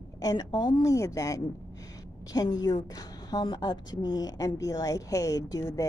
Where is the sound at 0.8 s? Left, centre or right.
Left.